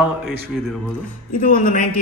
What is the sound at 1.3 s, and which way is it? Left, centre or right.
Speech, left.